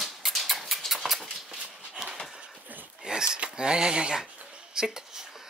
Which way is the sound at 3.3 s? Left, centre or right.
Right.